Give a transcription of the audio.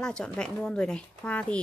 Là trọn vẹn luôn rồi này. Hoa thì.